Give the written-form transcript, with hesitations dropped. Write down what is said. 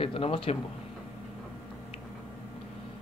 Tenemos tiempo.